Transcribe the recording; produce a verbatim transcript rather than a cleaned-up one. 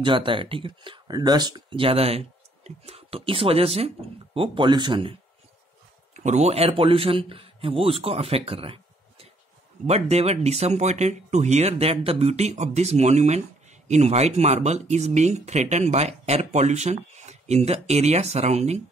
जाता है, ठीक है, डस्ट ज़्यादा है, तो इस वजह से वो पॉल्यूशन है और वो एयर पॉल्यूशन है वो उसको अफेक्ट कर रहा है। But they were disappointed to hear that the beauty of this monument in white marble is being threatened by air pollution in the area surrounding.